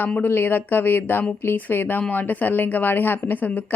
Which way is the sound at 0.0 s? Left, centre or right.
Left.